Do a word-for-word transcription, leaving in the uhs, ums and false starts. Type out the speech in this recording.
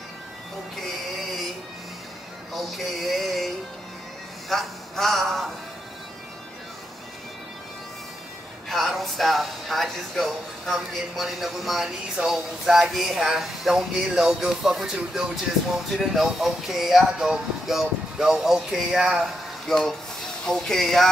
Okay, okay, ha, ha. I don't stop, I just go. I'm getting money, never mind these hoes. I get high, don't get low. Go fuck what you do, just want you to know. Okay, I go, go, go. Okay, I go. Okay, I.